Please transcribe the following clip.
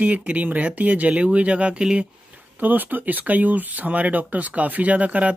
ये क्रीम रहती है जले हुए जगह के लिए। तो दोस्तों इसका यूज़ हमारे डॉक्टर्स काफ़ी ज़्यादा कराते।